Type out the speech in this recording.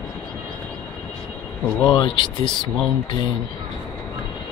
Watch this mountain.